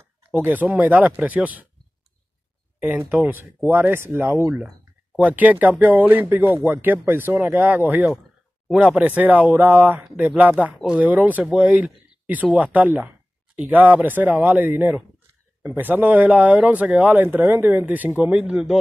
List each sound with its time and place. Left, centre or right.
0.3 s speech: right
2.8 s speech: right
5.1 s speech: centre